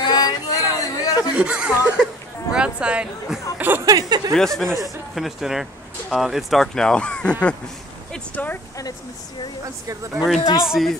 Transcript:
Literally, we gotta fucking talk. We're outside. We just finished dinner. It's dark now. It's dark and it's mysterious. I'm scared of the dark. And we're in DC.